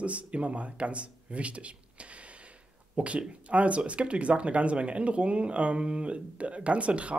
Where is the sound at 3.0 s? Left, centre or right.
Right.